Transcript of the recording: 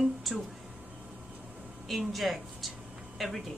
To inject every day.